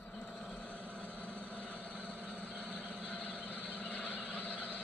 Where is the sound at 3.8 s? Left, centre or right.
Left.